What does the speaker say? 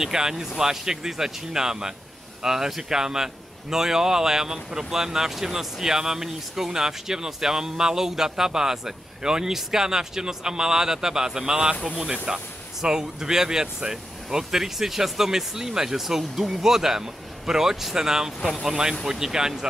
Podnikání, zvláště když začínáme. A říkáme, no jo, ale já mám problém návštěvností, já mám nízkou návštěvnost, já mám malou databázi. Jo, nízká návštěvnost a malá databáze, malá komunita jsou dvě věci, o kterých si často myslíme, že jsou důvodem, proč se nám v tom online podnikání